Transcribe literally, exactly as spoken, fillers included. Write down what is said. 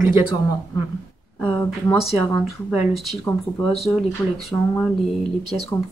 Obligatoirement. Mm. Euh, pour moi, c'est avant tout ben, le style qu'on propose, les collections, les, les pièces qu'on